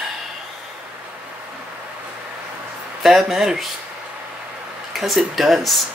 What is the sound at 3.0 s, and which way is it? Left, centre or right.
Speech, centre.